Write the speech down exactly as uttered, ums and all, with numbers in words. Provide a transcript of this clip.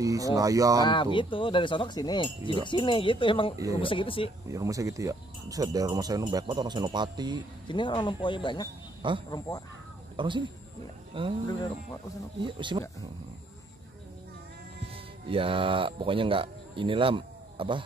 Senayan tuh. nah, Gitu dari sono ke sini, jadi Iya. ke sini gitu emang Iya, rumusnya gitu sih. Ya, rumusnya gitu ya. Bisa dari rumah saya banyak banget orang Senopati. Sini orang Rempoa banyak. Hah? Rempoa. Orang sini? Iya. Hmm. Bener-bener Rempoa Senopati. Iya, sini. Ya pokoknya nggak inilah apa.